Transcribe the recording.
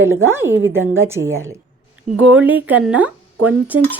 ఈ విధంగా చేయాలి. గోళీ కన్నా కొంచెం.